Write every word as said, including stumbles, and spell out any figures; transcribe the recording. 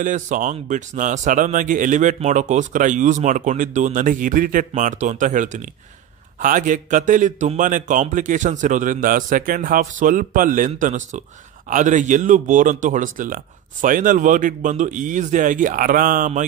Song ಬಿಟ್ಸ್ನ sudden ಆಗಿ elevate ಮಾಡೋಕ್ಕೋಸ್ಕರ use ಮಾಡ್ಕೊಂಡಿದ್ದು ನನಗೆ ಇರಿಟೇಟ್ ಮಾಡ್ತು ಅಂತ ಹೇಳ್ತೀನಿ. ಹಾಗೆ ಕಥೆಲಿ ತುಂಬಾನೇ ಕಾಂಪ್ಲಿಕೇಶನ್ಸ್ ಇರೋದ್ರಿಂದ ಸೆಕೆಂಡ್ ಹಾಫ್ ಸ್ವಲ್ಪ ಲೆಂತ್ ಅನಿಸ್ತು. ಆದರೆ ಎಲ್ಲೂ ಬೋರ್ ಅಂತೂ ಹೊಡೆಸ್ಲಿಲ್ಲ. ಫೈನಲ್ ವರ್ಡಿಕ್ಟ್ ಬಂದು ಈಸಿಯಾಗಿ ಆರಾಮಾಗಿ.